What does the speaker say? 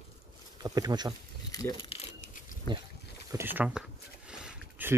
I put too much on? Yep. Yeah, pretty strong.